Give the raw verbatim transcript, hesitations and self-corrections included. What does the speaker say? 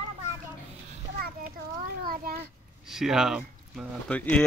श्याम। तो ये।